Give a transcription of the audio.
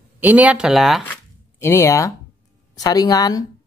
Ini adalah ini ya, saringan.